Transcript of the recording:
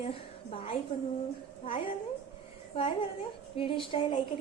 Bye പൊന്നു, bye പറഞ്ഞേ, bye പറഞ്ഞേ. വീഡിയോ ഇഷ്ടമായി ലൈക്ക്.